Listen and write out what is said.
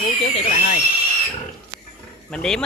Bú trước đi các bạn ơi. Mình đếm.